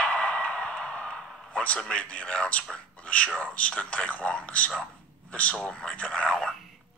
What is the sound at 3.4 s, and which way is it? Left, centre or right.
A man's voice, left.